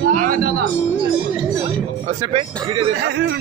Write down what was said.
చెప్పే.